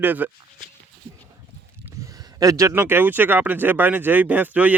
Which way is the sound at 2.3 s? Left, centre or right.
Right.